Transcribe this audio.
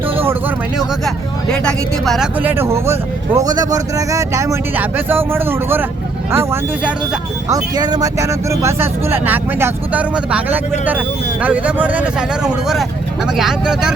ಹುಡುಗರು ಮನೆ ಹೋಗಕ ಲೇಟ್ ಆಗೈತಿ, ಬರಾಕು ಲೇಟ್, ಹೋಗೋದ ಬರ್ತರಾಗ ಟೈಮ್ ಹೊಂಟಿದೆ. ಅಭ್ಯಾಸ ಹೋಗಿ ಮಾಡೋದು ಹುಡುಗರ. ಒಂದ್ ದಿವಸ 2 ದಿವಸ ಅವ್ರು ಕೇಳ್ರೆ ಮತ್ತೆ ಏನಂತಾರೆ, ಬಸ್ ಹಸ್ಕೂಲ ನಾಲ್ಕು ಮಂದಿ ಹಸ್ಕೂತಾರು, ಮತ್ತೆ ಬಾಗಲಾಕ್ ಬಿಡ್ತಾರ. ನಾವ್ ಇದ ಮಾಡಿದ್ರೆ ಸಾಲ್ಯಾರ ಹುಡುಗರ ನಮಗೆ ಹ್ಯಾಂಗ ಕೇಳ್ತಾರ.